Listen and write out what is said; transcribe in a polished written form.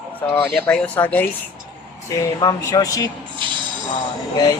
So, di pa usa, guys. Si Ma'am Shoshi. Oh, guys.